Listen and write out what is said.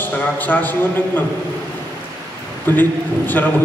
De kak sasi onek me pwili sarawi.